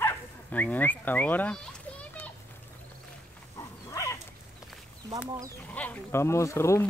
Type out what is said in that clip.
En esta hora. Vamos rumbo.